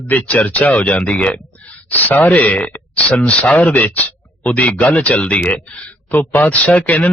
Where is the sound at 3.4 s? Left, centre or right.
Centre.